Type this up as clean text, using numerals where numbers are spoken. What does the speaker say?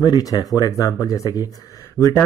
में रिच है। For example जैसे कि विटामिन।